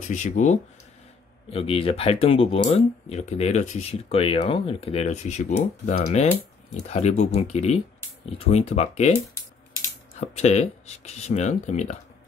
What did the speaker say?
주시고 여기 이제 발등 부분 이렇게 내려 주실 거예요. 이렇게 내려 주시고 그 다음에 이 다리 부분끼리 이 조인트 맞게 합체 시키시면 됩니다.